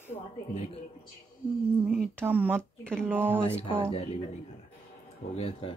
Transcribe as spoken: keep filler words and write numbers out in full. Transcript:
देख, मीठा मत खिलाओ नहीं खा रहा, इसको। जेली भी नहीं खा रहा, हो गया इसका।